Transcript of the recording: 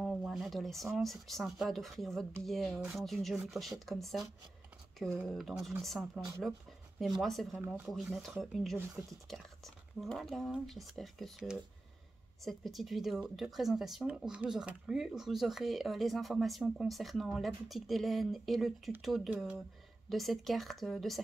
Ou un adolescent. C'est plus sympa d'offrir votre billet dans une jolie pochette comme ça que dans une simple enveloppe. Mais moi, c'est vraiment pour y mettre une jolie petite carte. Voilà, j'espère que cette petite vidéo de présentation vous aura plu. Vous aurez les informations concernant la boutique d'Hélène et le tuto de cette carte, de sa